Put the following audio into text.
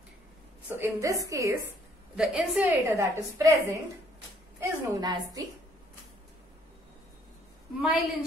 So in this case, the insulator that is present is known as the myelin.